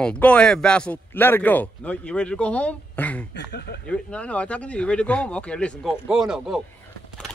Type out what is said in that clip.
Go ahead, Vassal. Let it go. No, you ready to go home? No, I'm talking to you. You ready to go home? Okay, listen, go, go now, go.